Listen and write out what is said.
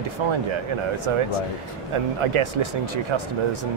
Defined yet, you know. So it's, and I guess listening to your customers and